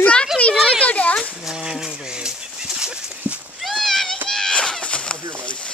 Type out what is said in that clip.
Rocky, will it go down? No way. Oh, here, buddy.